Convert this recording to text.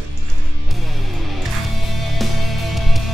(no speech)